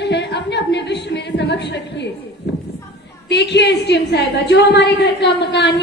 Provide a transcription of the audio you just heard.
हैं, अपने अपने विषय मेरे समक्ष रखिए। देखिए एसडीएम साहिबा, जो हमारे घर का मकान।